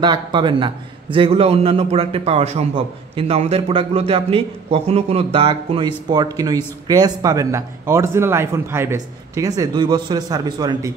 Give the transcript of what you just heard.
দাগ পাবেন না, যেগুলো অন্যান্য প্রোডাক্টে পাওয়া সম্ভব, কিন্তু আমাদের প্রোডাক্টগুলোতে আপনি কখনো কোনো দাগ, কোনো স্পট, কোনো স্ক্র্যাচ পাবেন না। Original iPhone 5s, ঠিক আছে, 2 বছরের সার্ভিস ওয়ারেন্টি।